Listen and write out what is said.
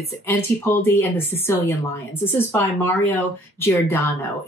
It's Antipodi and the Sicilian Lions. This is by Mario Giordano.